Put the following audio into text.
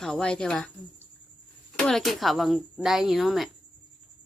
ข้าวไวแท้วะ ตัวละกินข้าววังได้นี่เนาะแม่